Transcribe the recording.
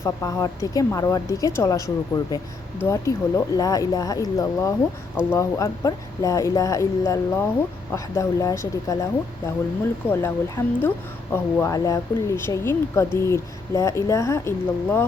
পাহাড় থেকে মারওয়ার দিকে চলা শুরু করবে। দোয়াটি হলো লা ইলাহা ইল্লাল্লাহু আল্লাহু আকবার, লা ইলাহা ইল্লাল্লাহু ওয়াহদাহু লা শারীকা লাহু, লাহুল মুলকু ওয়া লাহুল হামদু ওয়া হুয়া আলা কুল্লি শাইইন কাদির, লা ইলাহা ইল্লাল্লাহ।